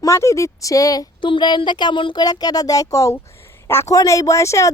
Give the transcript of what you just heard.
মাটি দিচ্ছে। তোমরা এনটা কেমন করে কেটা দেয় কও? এখন এই বয়সে।